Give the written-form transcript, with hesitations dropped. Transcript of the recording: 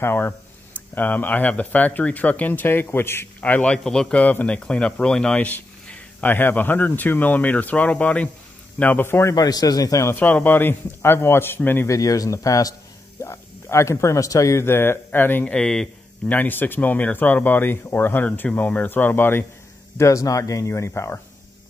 Power. I have the factory truck intake, which I like the look of, and they clean up really nice. I have a 102 millimeter throttle body. Now, before anybody says anything on the throttle body, I've watched many videos in the past. I can pretty much tell you that adding a 96 millimeter throttle body or 102 millimeter throttle body does not gain you any power.